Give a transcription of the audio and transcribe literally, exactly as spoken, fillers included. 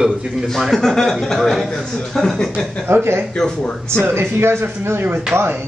If you can define it correctly, that'd be great. That's, uh, Okay. Go for it. So if you guys are familiar with bind,